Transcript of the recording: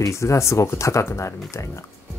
率がすごく高くなるみたいな。